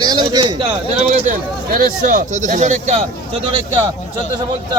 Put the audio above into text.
1300 টাকা, 1300 টাকা, 14 টাকা, 1450।